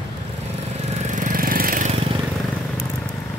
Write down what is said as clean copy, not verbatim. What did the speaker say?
(no speech)